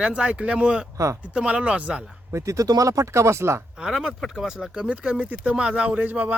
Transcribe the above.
त्यांचं ऐकल्यामुळं तिथं मला लॉस झाला. मग तिथं तुम्हाला फटका बसला. आरामात फटका बसला. कमीत कमी तिथं माझा अवरेज बाबा.